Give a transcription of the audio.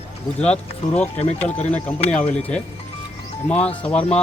Gujarat fluoro chemical કરીને company આવેલી છે. એમાં સવારમાં.